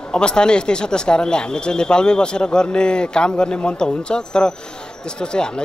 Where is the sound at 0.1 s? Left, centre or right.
Centre.